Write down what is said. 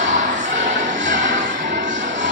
(no speech)